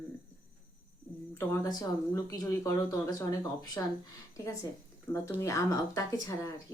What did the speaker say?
তোমার কাছে লুকিয়ে চুরি করো, তোমার কাছে অনেক অপশান, ঠিক আছে, বা তুমি তাকে ছাড়া আর কি।